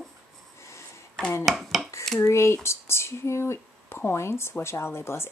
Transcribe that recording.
And create 2 points, which I'll label as